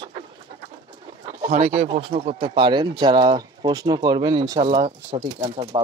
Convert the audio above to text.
অনেকে প্রশ্ন করতে পারেন, যারা প্রশ্ন করবেন ইনশাল্লাহ সঠিক অ্যান্সার পাবেন।